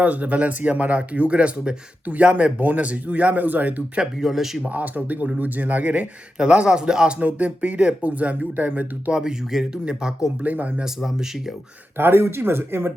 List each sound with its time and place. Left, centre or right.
0.0 s speech: right; by 4.6 s centre
4.7 s speech: right; by 7.2 s centre
7.2 s speech: right
9.1 s speech: centre
10.4 s speech: right
10.8 s speech: centre
11.9 s speech: right